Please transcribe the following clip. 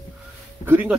그림과.